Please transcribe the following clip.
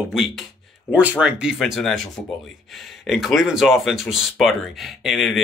Week. Worst ranked defense in the National Football League. And Cleveland's offense was sputtering, and it